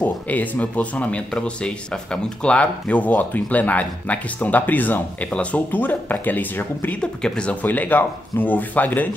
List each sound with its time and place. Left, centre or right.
0.0 s speech: left
7.0 s speech: centre
7.6 s speech: left